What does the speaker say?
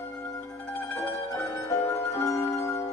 (no speech)